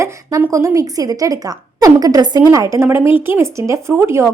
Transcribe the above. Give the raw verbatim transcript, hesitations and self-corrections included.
നമുക്കൊന്ന് മിക്സ് ചെയ്തിട്ട് എടുക്കാം. നമുക്ക് ഡ്രസ്സിങ്ങിനായിട്ട് നമ്മുടെ മിൽക്കി മിസ്റ്റിന്റെ ഫ്രൂട്ട്.